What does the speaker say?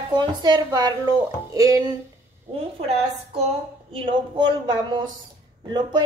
Conservarlo en un frasco y lo volvamos.